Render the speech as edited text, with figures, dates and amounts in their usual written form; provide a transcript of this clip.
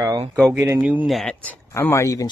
Go get a new net. I might even